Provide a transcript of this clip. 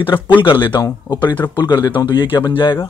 की तरफ पुल कर लेता हूँ, ऊपर की तरफ पुल कर देता हूँ, तो ये क्या बन जाएगा?